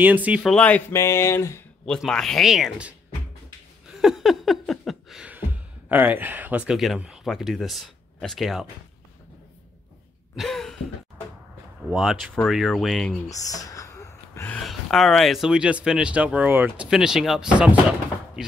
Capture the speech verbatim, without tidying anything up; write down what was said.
C N C for life, man, with my hand. All right, let's go get him. Hope I can do this. S K out. Watch for your wings. All right, so we just finished up. We're finishing up some stuff. You